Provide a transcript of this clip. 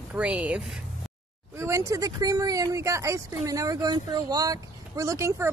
Grave. We went to the creamery and we got ice cream, and now we're going for a walk. We're looking for a